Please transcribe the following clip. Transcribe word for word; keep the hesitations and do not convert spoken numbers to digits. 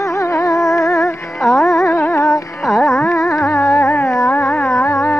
आ, आ, आ।